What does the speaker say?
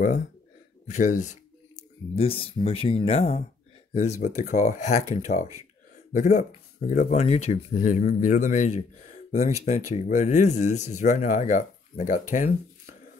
Well, because this machine now is what they call Hackintosh. Look it up. Look it up on YouTube. It'll amaze you. But let me explain it to you. What it is, is right now I got 10.